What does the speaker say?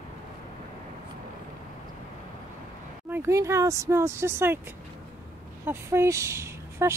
My greenhouse smells just like a fresh